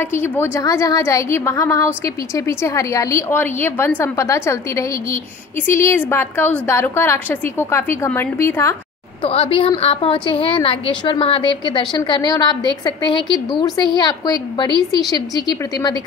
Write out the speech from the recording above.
कि वो जहाँ जहाँ जाएगी वहाँ वहाँ उसके पीछे पीछे हरियाली और ये वन संपदा चलती रहेगी। इसीलिए इस बात का उस दारुका राक्षसी को काफ़ी घमंड भी था। तो अभी हम आ पहुँचे हैं नागेश्वर महादेव के दर्शन करने और आप देख सकते हैं कि दूर से ही आपको एक बड़ी सी शिव जी की प्रतिमा।